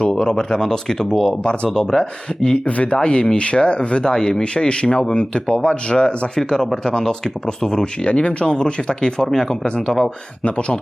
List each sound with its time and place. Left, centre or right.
0.0 s speech: left
1.3 s speech: left
8.0 s speech: left